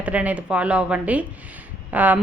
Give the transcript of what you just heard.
Method అనేది follow అవ్వండి.